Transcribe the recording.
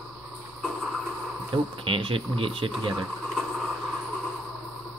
Nope, can't get shit together.